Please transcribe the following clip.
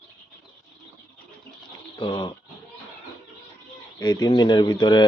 তো এই 3 দিনের ভিতরে।